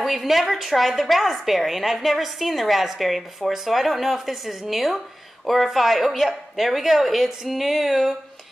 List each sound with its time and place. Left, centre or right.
0.0 s a woman's voice: centre